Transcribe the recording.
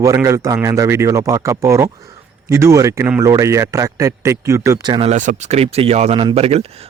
விவரங்கள் தாங்க இந்த வீடியோவில் பார்க்க போகிறோம். இதுவரைக்கும் நம்மளுடைய டிராக்டர் டெக் யூடியூப் சேனலை சப்ஸ்கிரைப் செய்யாத நண்பர்கள்